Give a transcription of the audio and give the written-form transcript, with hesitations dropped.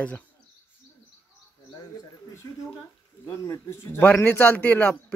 2 minute. भरणी चालतील.